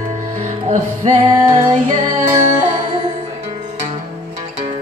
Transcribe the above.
A failure.